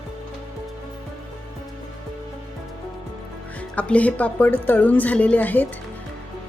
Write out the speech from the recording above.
आपले हे पापड तळून झालेले आहेत.